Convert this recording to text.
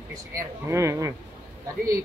PCR. Jadi.